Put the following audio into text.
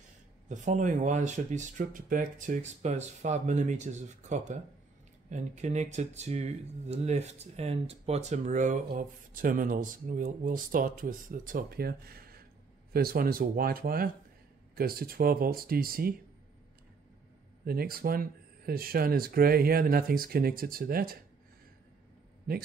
The following wires should be stripped back to expose 5 millimeters of copper and connected to the left and bottom row of terminals. And we'll start with the top here. First one is a white wire, goes to 12 volts DC. The next one is shown as gray here, nothing's connected to that. Next